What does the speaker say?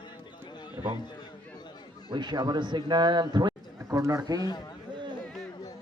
এবং ওই আবারও signal, corner kick.